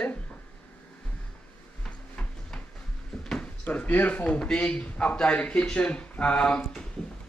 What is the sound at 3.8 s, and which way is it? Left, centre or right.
Speech, left.